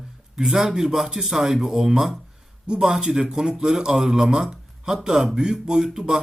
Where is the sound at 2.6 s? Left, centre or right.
Centre.